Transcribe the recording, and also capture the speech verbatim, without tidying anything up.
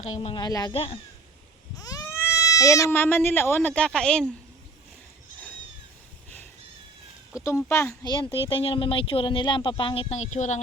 Aking mga alaga. Ayan ang mama nila, oh, nagkakain. Gutom pa. Ayan, kita nyo naman mga itsura nila. Ang papangit ng itsura.